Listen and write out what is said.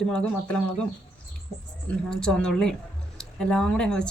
മുളകും വത്തലമുളകും ചുവന്നുള്ളിയും എല്ലാം കൂടെ അങ്ങ് വെച്ച്.